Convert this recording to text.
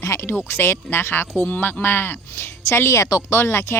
ให้ทุกเซตนะคะ คุ้มมากๆ เฉลี่ยตกต้นละแค่